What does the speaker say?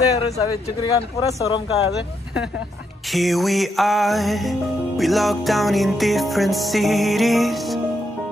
Aru sabi, chukri khan pura sorom kha ase. Here we are, we locked down in different cities.